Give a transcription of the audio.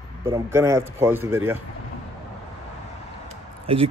But I'm gonna have to pause the video. As you